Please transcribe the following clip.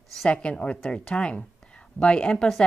second or third time. By emphasizing